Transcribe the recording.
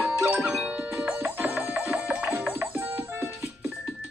(no speech)